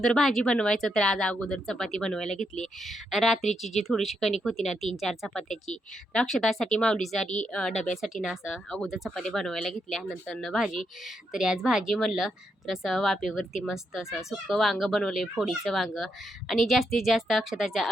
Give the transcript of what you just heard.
अगोदर भाजी बनवायचं तर आज अगोदर चपाती बनवायला घेतली. रात्रीची जी थोडीशी कणिक होती ना 3-4 चपात्याची, तर अक्षतासाठी माऊलीसाठी डब्यासाठी ना असं अगोदर चपाती बनवायला घेतल्या, नंतर न भाजी. तरी आज भाजी म्हणलं तर असं वाफेवरती मस्त असं सुक्कं वांगं बनवले, फोडीचं वांगं. आणि जास्तीत जास्त अक्षताच्या.